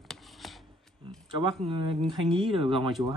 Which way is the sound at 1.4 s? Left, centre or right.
Centre.